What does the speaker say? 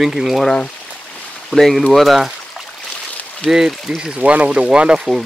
Drinking water, playing in the water. This is one of the wonderful